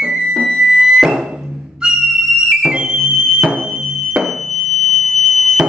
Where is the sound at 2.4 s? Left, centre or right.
Centre.